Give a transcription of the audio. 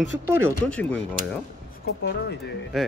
숫벌이 어떤 친구인 거예요? 수컷벌은 이제 네.